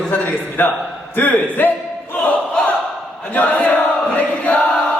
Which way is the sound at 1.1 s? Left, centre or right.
Left.